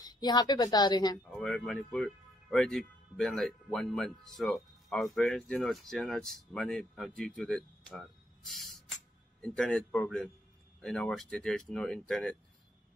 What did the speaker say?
यहाँ पे बता रहे हैं। Our Manipur already been like 1 month, so our parents did not send us money due to the internet problem. In our state, there is no internet.